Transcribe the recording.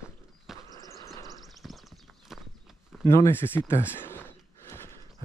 No necesitas.